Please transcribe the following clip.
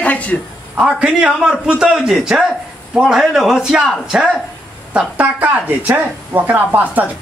खाइ छियै। अखनी हमर पुतहु जे छै पढ़ै लए होशियार छै, तऽ टाका जे छै ओकरा वास्ते।